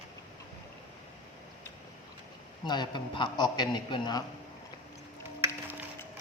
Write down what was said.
น่าจะเป็นผักออร์แกนิกด้วยนะ